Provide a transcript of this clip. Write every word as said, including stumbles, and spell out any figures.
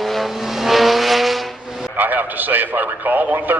I have to say, if I recall, one thirty.